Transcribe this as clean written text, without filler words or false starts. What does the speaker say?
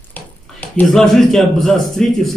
Изложите абзац 3 в